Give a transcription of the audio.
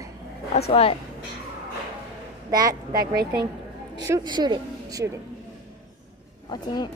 That's what. That gray thing. Shoot it. Shoot it. What's in it?